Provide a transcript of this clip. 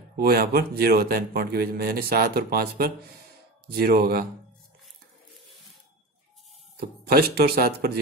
वो यहाँ पर 0 होता है इन पॉइंट के बीच में, यानी 7 और 5 पर 0 होगा। तो फर्स्ट और 7 पर।